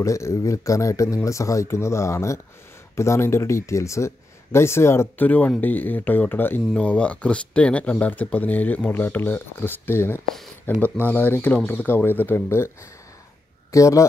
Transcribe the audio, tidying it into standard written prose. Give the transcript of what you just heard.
വിൽക്കാനായിട്ട് നിങ്ങളെ സഹായിക്കുന്നതാണ്. അപ്പോൾ ഇതാണ് ഇതിന്റെ ഒരു ഡീറ്റെയിൽസ് ഗൈസ്. അടുത്തൊരു വണ്ടി ടൊയോട്ടയുടെ ഇന്നോവ ക്രിസ്റ്റയാണ്. 2017 മോഡലായിട്ടുള്ള ക്രിസ്റ്റയാണ്. 84,000 കിലോമീറ്റർ കവർ ചെയ്തിട്ടുണ്ട്. കേരള.